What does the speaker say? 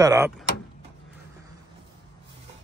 Up.